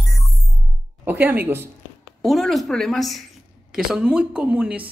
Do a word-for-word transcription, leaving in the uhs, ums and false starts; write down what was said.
Ok, amigos, uno de los problemas que son muy comunes.